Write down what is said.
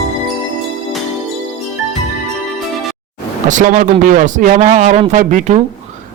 আসসালামু আলাইকুম viewers, Yamaha R15 V2।